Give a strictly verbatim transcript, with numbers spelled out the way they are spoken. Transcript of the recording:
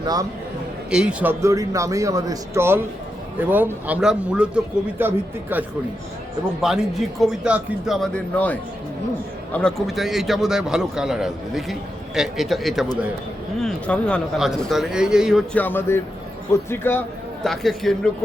নাম, এই শব্দটির নামেই আমাদের স্টল, এবং আমরা মূলত কবিতা ভিত্তিক কাজ করি এবং বাণিজ্যিক কবিতা কিন্তু আমাদের নয়। হুম, আমরা কবিতা, এইটা বোধহয় ভালো কালার আসবে, দেখি, এটা এটা বোধহয়। হুম, সবই ভালো কালার। আচ্ছা, তাহলে এই এই হচ্ছে আমাদের পত্রিকা, তাকে কেন্দ্র করে।